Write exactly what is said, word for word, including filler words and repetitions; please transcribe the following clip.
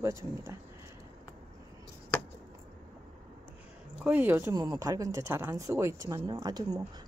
줍니다. 거의 요즘은 뭐 밝은 데 잘 안 쓰고 있지만요. 아주 뭐.